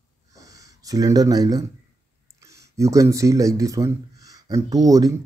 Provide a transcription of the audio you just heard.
Cylinder nylon, you can see like this one, and two O-ring.